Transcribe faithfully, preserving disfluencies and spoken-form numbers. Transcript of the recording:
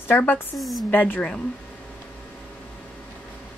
Starbucks' bedroom.